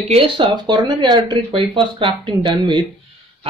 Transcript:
The case of coronary artery bypass grafting done with